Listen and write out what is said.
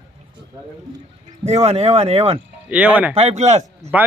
A1 A1 A1. A1 है। 5 class.